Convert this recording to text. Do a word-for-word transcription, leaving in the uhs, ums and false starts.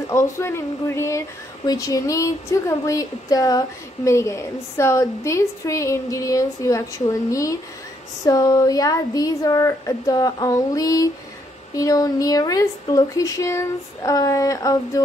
Also an ingredient which you need to complete the minigame. So these three ingredients you actually need. So yeah, these are the only you know nearest locations uh, of the.